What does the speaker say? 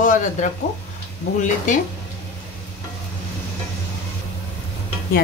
और अदरक को भून लेते हैं।